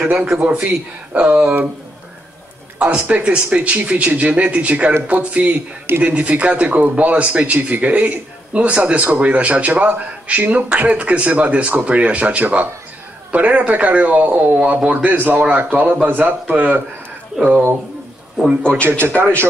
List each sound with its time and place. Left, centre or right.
0.4 s a man's voice: right
2.8 s a man's voice: right
6.1 s a man's voice: right
18.6 s a man's voice: centre
18.9 s a man's voice: right